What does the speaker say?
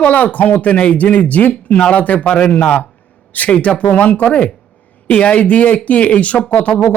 বলার ক্ষমতা নেই, যিনি জিভ নাড়াতে পারেন না, সেইটা প্রমাণ করে? এআই দিয়ে কি এইসব কথোপকথন?